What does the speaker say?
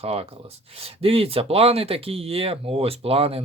Хагалаз. Дивіться, плани такі є. Ось плани.